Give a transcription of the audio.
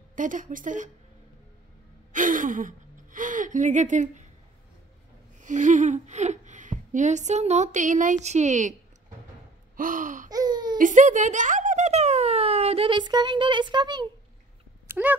Dada, where's Dada? Look at him. You're so naughty, Eli Chick. Is that Dada? Ah, Dada! Dada is coming, Dada is coming. Look.